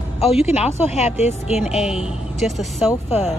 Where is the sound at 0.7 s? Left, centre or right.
Centre.